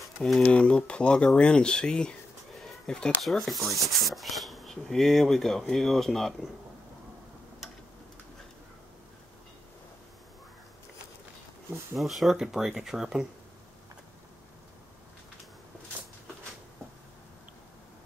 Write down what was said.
And we'll plug her in and see if that circuit breaker trips. So here we go. Here goes nothing. No circuit breaker tripping.